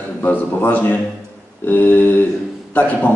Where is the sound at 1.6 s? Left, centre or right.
Left.